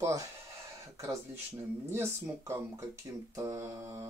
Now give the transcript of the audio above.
К различным несмукам, каким-то.